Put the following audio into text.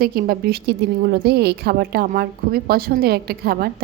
কিংবা বৃষ্টির দিনগুলোতে এই খাবারটা আমার খুবই পছন্দের একটা খাবার।